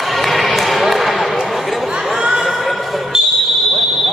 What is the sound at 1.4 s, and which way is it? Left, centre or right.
Chatter, centre.